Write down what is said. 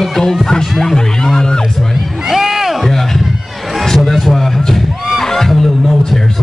A goldfish memory, you know what that is, right? Yeah. So that's why I have to have a little note here. So.